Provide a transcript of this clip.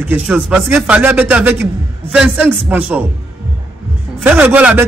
Quelque chose, parce que Fally abeta avec 25 sponsors. Ferre Gola abeta.